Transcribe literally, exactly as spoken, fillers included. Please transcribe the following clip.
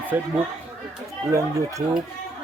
Facebook ลง YouTube.